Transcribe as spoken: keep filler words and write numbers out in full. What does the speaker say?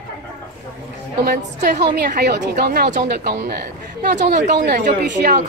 我们最后面还有提供闹钟的功能，闹钟的功能就必须要。